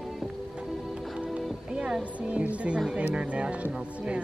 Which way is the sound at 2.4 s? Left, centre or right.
Right.